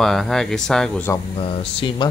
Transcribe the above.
Và hai cái size của dòng Seamaster.